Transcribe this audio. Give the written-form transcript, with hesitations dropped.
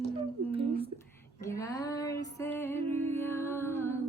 Girerse rüya.